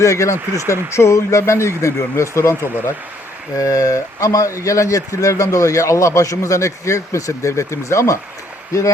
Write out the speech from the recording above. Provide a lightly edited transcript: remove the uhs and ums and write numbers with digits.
Buraya gelen turistlerin çoğuyla ben ilgileniyorum restoran olarak. Ama gelen yetkililerden dolayı Allah başımızdan eksik etmesin devletimizi ama.